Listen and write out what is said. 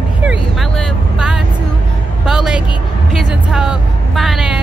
Period. My little 5'2", bow-legged, pigeon-toed, fine ass.